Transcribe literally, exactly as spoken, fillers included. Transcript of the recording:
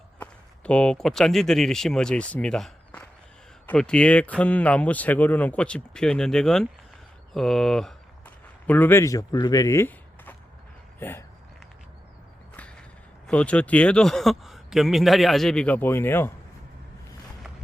또 꽃잔디들이 심어져 있습니다. 또 뒤에 큰 나무 세 그루는 꽃이 피어 있는데 그건 어, 블루베리죠. 블루베리. 예. 또 저 뒤에도 견미나리 아제비가 보이네요.